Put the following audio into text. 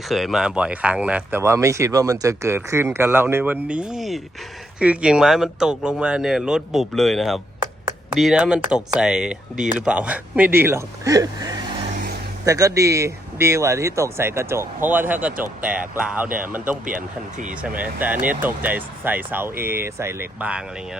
เคยมาบ่อยครั้งนะ แต่ว่าไม่คิดว่ามันจะเกิดขึ้นกับเราในวันนี้ คือกิ่งไม้มันตกลงมาเนี่ยรถบุบเลยนะครับ ดีนะมันตกใส่ดีหรือเปล่า ไม่ดีหรอก แต่ก็ดีดีกว่าที่ตกใส่กระจก เพราะว่าถ้ากระจกแตกร้าวเนี่ยมันต้องเปลี่ยนทันทีใช่ไหมแต่อันนี้ตกใจใส่เสาเอใส่เหล็กบางอะไรเงี้ย